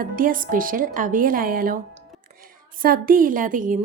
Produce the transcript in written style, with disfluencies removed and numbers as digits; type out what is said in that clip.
സദ്യ special അവിയലായാലോ? സദ്യയില്ലാതെ.